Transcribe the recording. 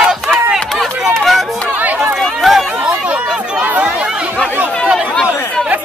Let's go, Pats! Let's go, Pats!